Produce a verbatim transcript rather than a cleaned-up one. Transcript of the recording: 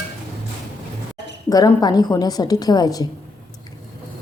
गरम पाणी होण्यासाठी ठेवायचे.